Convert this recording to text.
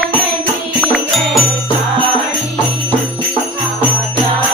में भीगे साड़ी। आजा।